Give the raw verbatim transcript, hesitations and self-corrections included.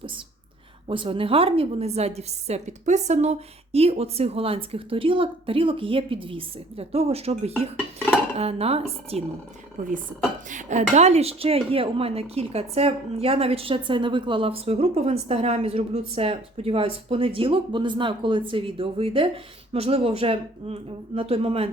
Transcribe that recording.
Ось вони гарні, вони ззаді все підписано. І оцих голландських тарілок, тарілок є підвіси для того, щоб їх на стіну повісити. Далі ще є у мене кілька, це я навіть ще це не виклала в свою групу в інстаграмі, зроблю це, сподіваюсь, в понеділок, бо не знаю, коли це відео вийде. Можливо, вже на той момент.